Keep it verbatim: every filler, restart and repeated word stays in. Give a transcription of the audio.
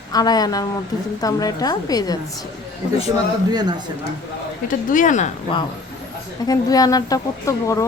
আড়াই আনার মধ্যে কিন্তু আমরা এটা পেয়ে যাচ্ছি। এটা হচ্ছে মাত্র দুই আনা আছে। এটা দুই আনা, ওয়াও। দেখেন দুই আনারটা কত বড়।